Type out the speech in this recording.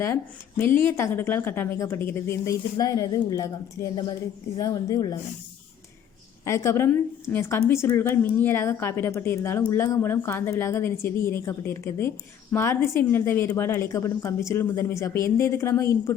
மெல்லிய தகடுகளால் கட்டமைக்கப்படுகிறது. இதுதான் எனது உள்ளகம். சரி, அந்த மாதிரி இதுதான் வந்து உள்ளகம். அதுக்கப்புறம் கம்பி சுருள்கள் மின்னியலாக காப்பிடப்பட்டு இருந்தாலும் உள்ளகம் மூலம் காந்தவியலாக அதனை செய்து இணைக்கப்பட்டிருக்கிறது. மாறுதிசை மின்னழுத்த வேறுபாடு அளிக்கப்படும் கம்பி சுருள் முதன்மை. அப்போ எந்த இதுக்கு நம்ம இன்புட்